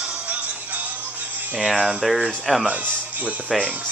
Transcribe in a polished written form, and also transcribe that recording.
And there's Emma's with the fangs.